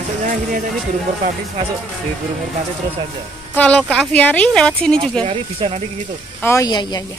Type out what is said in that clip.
Masuknya ini aja, ini burung merpati, masuk di burung merpati terus saja. Kalau ke aviari lewat sini juga. Aviari bisa nanti ke situ. Oh iya.